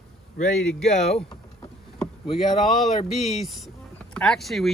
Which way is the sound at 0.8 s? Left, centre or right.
Left.